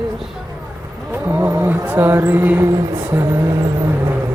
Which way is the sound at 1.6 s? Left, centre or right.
Right.